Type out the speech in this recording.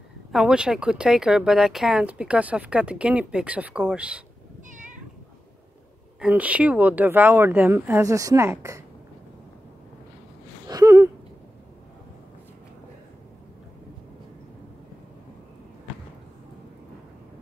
I wish I could take her, but I can't because I've got the guinea pigs, of course. And she will devour them as a snack.